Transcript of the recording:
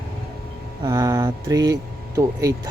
3 to 8.